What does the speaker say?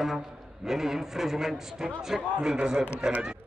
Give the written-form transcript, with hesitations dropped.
Any infringement, stick check will result in penalty.